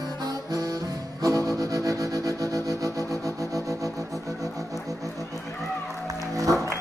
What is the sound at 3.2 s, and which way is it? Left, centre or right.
Music, right.